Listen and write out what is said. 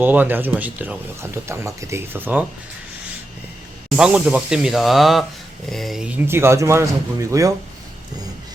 먹어봤는데 아주 맛있더라고요. 간도 딱 맞게 돼 있어서. 반건조 박대입니다. 예, 인기가 아주 많은 상품이고요. 예.